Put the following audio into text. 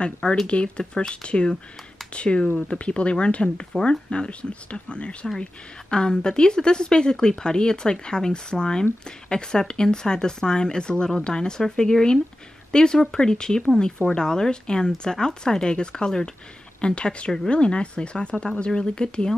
I already gave the first two to the people they were intended for. Now there's some stuff on there, sorry. But this is basically putty. It's like having slime, except inside the slime is a little dinosaur figurine. These were pretty cheap, only $4, and the outside egg is colored and textured really nicely, so I thought that was a really good deal.